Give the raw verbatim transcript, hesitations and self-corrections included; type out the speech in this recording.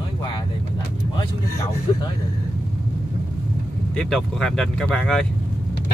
Mới qua đây mình làm gì mới xuống dưới cầu rồi tới được. Tiếp tục cuộc hành trình các bạn ơi.